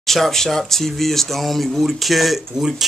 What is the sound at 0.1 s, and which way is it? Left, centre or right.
Speech, centre.